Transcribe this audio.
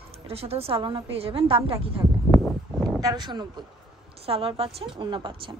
এটার সাথেও সালোয়ার পেয়ে যাবেন, দামটা একই থাকবে 1390। সালোয়ার পাচ্ছেন, ওড়না পাচ্ছেন।